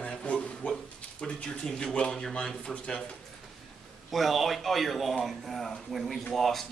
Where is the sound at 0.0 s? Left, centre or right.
Left.